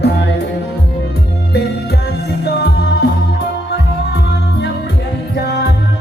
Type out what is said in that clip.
เป็นกสิกร อย่าเปลี่ยนใจ